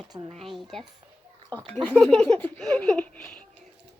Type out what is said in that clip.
Bundan yiyeceğiz. Oh, gözüm.